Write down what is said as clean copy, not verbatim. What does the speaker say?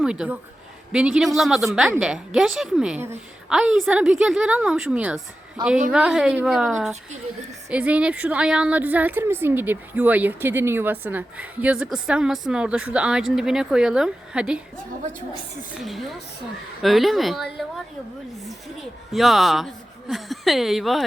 Muydu? Yok. Benimkini bulamadım ben de. Gerçek mi? Evet. Ay sana büyük eldiven almamış mıyız? Eyvah Ablamın eldiveni bile bana eyvah. küçük geliyordu. Zeynep şunu ayağınla düzeltir misin gidip yuvayı, kedinin yuvasını? Yazık ıslanmasın orada. Şurada ağacın dibine koyalım. Hadi. Hava çok sisli biliyor musun? Öyle mi? Mahalle var ya böyle zifiri. Ya. Hiçbir şey gözükmüyor. Eyvah.